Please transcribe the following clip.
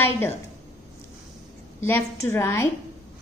Slider. Left to right.